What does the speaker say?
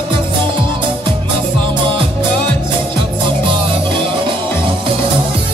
На самокате мчатся по двору.